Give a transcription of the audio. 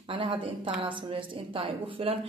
Ana hadda intaanaa sameysto, intaa igu filan.